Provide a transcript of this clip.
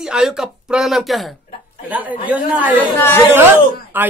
आयोग का पुराना नाम क्या है? योजना आयोग।